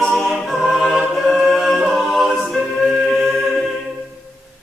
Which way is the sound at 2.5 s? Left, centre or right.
Centre.